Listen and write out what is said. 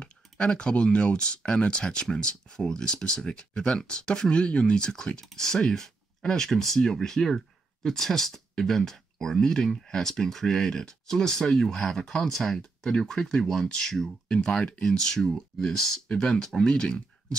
and a couple notes and attachments for this specific event. Then from here, you'll need to click save. And as you can see over here, the test event or meeting has been created. So let's say you have a contact that you quickly want to invite into this event or meeting.